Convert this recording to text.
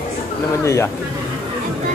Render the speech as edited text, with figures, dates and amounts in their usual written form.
Nó bên gì vậy?